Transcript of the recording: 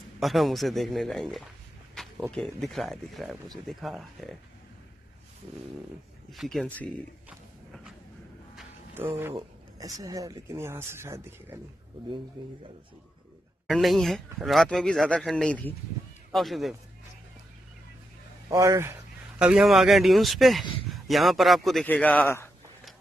और हम उसे देखने जाएंगे। ओके, दिख रहा है, दिख रहा है, मुझे दिखा है। If you can see, तो ऐसा है, लेकिन यहाँ से शायद दिखेगा नहीं, वो ड्यून्स में ही ज़्यादा सही दिखाई देगा। ठंड नहीं है, रात में भी ज़्यादा ठंड नहीं थी। आओ शिवदेव। और अभी हम आ गए ड्यून्स पे। यहाँ पर आपको दिखेगा।